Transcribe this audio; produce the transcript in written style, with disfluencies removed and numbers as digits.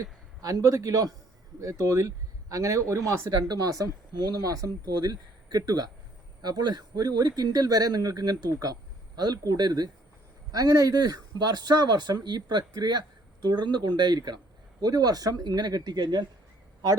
50 kilo തോതിൽ അങ്ങനെ ഒരു മാസം, 2 മാസം, 3 മാസം തോതിൽ കെട്ടുക. അപ്പോൾ ഒരു കിൻഡൽ വരെ നിങ്ങൾക്ക് ഇങ്ങനെ തൂക്കാം, അതിൽ കൂടരുത്. അങ്ങനെ ഇത് വർഷാവർഷം ഈ പ്രക്രിയ തുടർന്ന് കൊണ്ടേയിരിക്കണം. ഒരു വർഷം ഇങ്ങനെ കെട്ടിക്കഴിഞ്ഞാൽ.